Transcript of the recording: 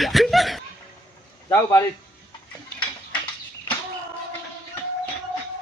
যাও বাড়িত।